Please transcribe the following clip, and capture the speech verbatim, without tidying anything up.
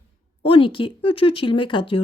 on iki, üç üç ilmek atıyorum.